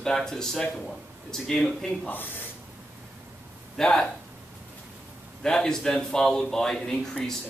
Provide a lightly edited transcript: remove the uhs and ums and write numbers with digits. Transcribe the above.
Back to the second one. It's a game of ping pong. That is then followed by an increase.